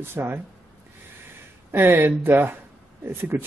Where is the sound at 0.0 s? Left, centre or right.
Right.